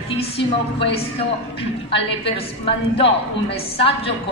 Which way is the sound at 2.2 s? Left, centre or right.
Centre.